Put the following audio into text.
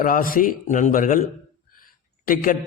ராசி நண்பர்கள் டிக்கெட்.